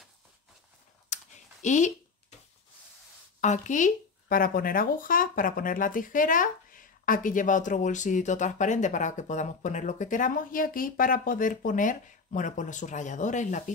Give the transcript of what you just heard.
Y aquí para poner agujas, para poner la tijera. Aquí lleva otro bolsillito transparente para que podamos poner lo que queramos y aquí para poder poner, bueno, pues los subrayadores, lápices.